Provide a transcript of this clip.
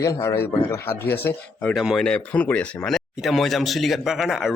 আৰু এই বঢ়িয়াকৈ হাত ধুই আছে আৰু এতিয়া মইনাই ফোন কৰি আছে, মানে এতিয়া মই যাম চুলি কাটবাৰ কাৰণে আৰু।